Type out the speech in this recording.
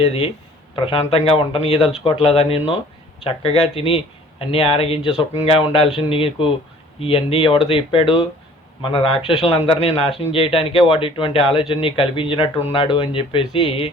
ప్రశాంతంగా ఉండనీయదలుచుకోవట్లేదా నిన్ను? చక్కగా తిని అన్నీ ఆరగించి సుఖంగా ఉండాల్సింది నీకు ఇవన్నీ ఎవడు చెప్పాడు? మన రాక్షసులందరినీ నాశనం చేయడానికే వాడు ఇటువంటి ఆలోచనని కల్పించినట్టు ఉన్నాడు అని చెప్పేసి.